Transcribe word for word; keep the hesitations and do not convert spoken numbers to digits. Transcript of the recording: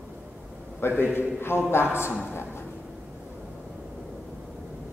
But they held back some of that money.